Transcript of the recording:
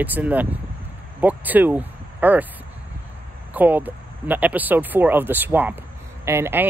It's in the book 2, Earth, called episode 4 of The Swamp. And